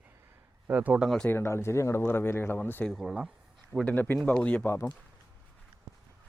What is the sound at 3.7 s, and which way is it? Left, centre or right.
Speech, right.